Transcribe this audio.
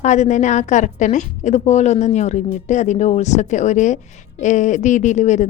ആദ്യം തന്നെ ആ കർട്ടനെ ഇതുപോലൊന്ന് ഞൊറിഞ്ഞിട്ട് അതിന്റെ ഹോൾസൊക്കെ ഒരേ രീതിയിൽ വരുന്ന.